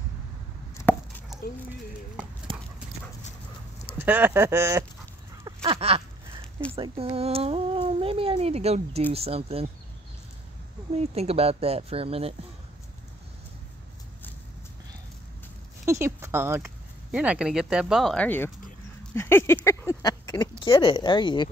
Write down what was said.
Oh, yeah. He's like, oh, maybe I need to go do something. Let me think about that for a minute. You punk. You're not going to get that ball, are you? You're not going to get it, are you?